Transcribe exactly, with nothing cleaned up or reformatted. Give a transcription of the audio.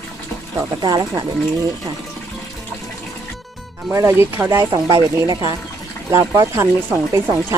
ต่อตะกร้าลักษณะแบบนี้ค่ะ เมื่อเรายึดเขาได้สองใบแบบนี้นะคะ เราก็ทำสองเป็นสองชั้น